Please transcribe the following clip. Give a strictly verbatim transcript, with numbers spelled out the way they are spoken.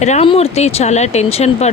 రామ్మూర్తి చాలా టెన్షన్.